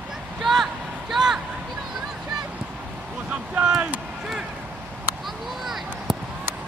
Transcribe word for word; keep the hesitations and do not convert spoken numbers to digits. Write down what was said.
Jack! Jack! What's up, Dave?